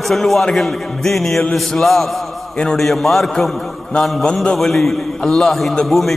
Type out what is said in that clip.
சொல்லுவார்கள், தீனியல் இஸ்லாம், என்னுடைய மார்க்கம், நான் வந்த வழி, அல்லாஹ் இந்த பூமி.